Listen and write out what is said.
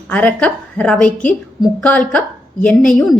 அரை cup ரவைக்கு 3/4 cup எண்ணெயும்.